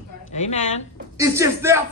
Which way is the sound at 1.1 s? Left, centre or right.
Centre.